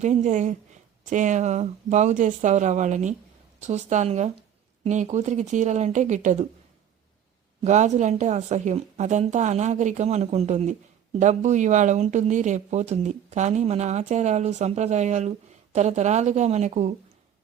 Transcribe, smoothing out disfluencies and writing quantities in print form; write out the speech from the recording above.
నువ్వేం బాగు చేస్తావురా వాళ్ళని? చూస్తానుగా. నీ కూతురికి చీరలంటే గిట్టదు, గాజులంటే అసహ్యం, అదంతా అనాగరికం అనుకుంటుంది. డబ్బు ఇవాళ ఉంటుంది, రేపు పోతుంది. కానీ మన ఆచారాలు సంప్రదాయాలు తరతరాలుగా మనకు.